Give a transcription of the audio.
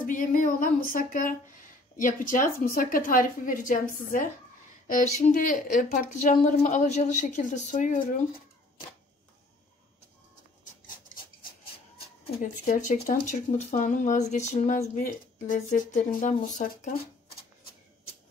Bir yemeği olan musakka yapacağız. Musakka tarifi vereceğim size. Şimdi patlıcanlarımı alacalı şekilde soyuyorum. Evet, gerçekten Türk mutfağının vazgeçilmez bir lezzetlerinden musakka.